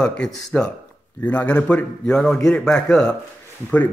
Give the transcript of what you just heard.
It's stuck. You're not going to put it, you're not going to get it back up and put it